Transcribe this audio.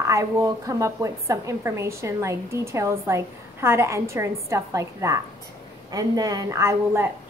I will come up with some information, like details, like how to enter and stuff like that. And then I will let